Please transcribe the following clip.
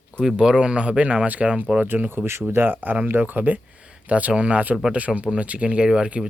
খুবই বড় ওড়না হবে, নামাজ কালাম পড়ার জন্য খুবই সুবিধা আরামদায়ক হবে। তাছাড়া ওড়না আঁচল পাটা সম্পূর্ণ চিকেন কারি ওয়ার্কের।